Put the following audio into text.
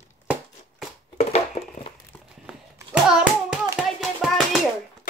Waarom altijd dit maar weer?